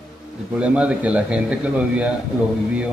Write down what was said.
El problema de que la gente que lo vivió.